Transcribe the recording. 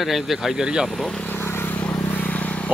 Range दिखाई दे रही है आपको।